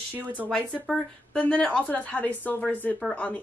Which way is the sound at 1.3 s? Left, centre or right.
Centre.